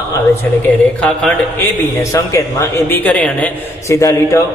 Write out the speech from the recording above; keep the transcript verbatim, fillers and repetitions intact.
આવે છે. એટલે કે રેખાખંડ એ બી ને સંકેતમાં એ બી કરી અને સીધા લીટો.